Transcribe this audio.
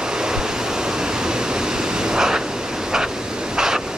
(no speech)